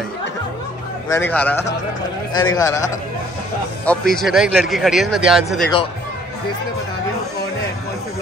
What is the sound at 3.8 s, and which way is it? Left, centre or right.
Speech, centre.